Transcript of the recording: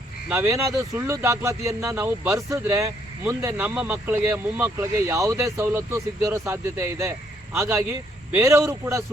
ನಾವೇನಾದರೂ ಸುಳ್ಳು ದಾಖಲಾತಿಯನ್ನ ನಾವು ಬರ್ಸಿದ್ರೆ ಮುಂದೆ ನಮ್ಮ ಮಕ್ಕಳಿಗೆ, ಮೊಮ್ಮಕ್ಕಳಿಗೆ ಯಾವುದೇ ಸವಲತ್ತು ಸಿಗದಿರೋ ಸಾಧ್ಯತೆ ಇದೆ. ಹಾಗಾಗಿ ಬೇರೆಯವರು ಕೂಡ.